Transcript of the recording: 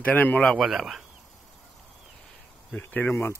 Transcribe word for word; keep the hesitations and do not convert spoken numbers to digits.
Tenemos la guayaba. Tiene un montón.